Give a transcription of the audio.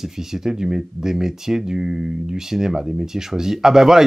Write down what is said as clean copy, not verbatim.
Spécificité des métiers du cinéma, des métiers choisis. Ah ben voilà,